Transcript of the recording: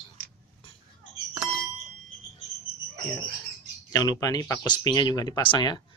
Ya, jangan lupa nih paku sepinya juga dipasang ya.